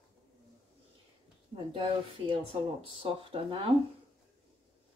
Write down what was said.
The dough feels a lot softer now.